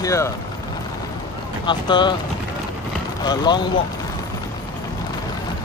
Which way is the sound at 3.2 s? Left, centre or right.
Centre.